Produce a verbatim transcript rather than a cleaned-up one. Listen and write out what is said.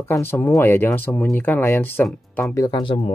Semua ya, jangan sembunyikan layanan sistem, tampilkan semua.